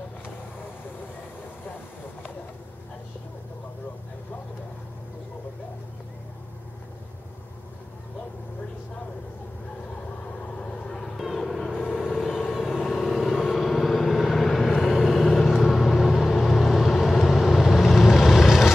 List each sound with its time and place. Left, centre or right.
10.2 s vehicle: left
11.1 s vehicle: centre
11.8 s vehicle: centre
12.1 s vehicle: centre